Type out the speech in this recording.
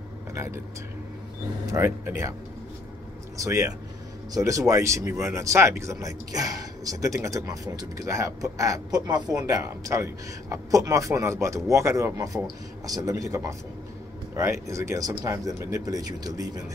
And I didn't. All right? Anyhow. So, yeah. So this is why you see me running outside, because I'm like, yeah, it's a good thing I took my phone too, because I have put my phone down. I'm telling you, I put my phone. I was about to walk out of my phone. I said, let me pick up my phone. All right? Because again, sometimes they manipulate you into leaving.